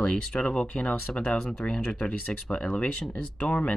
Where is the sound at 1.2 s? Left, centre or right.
Left.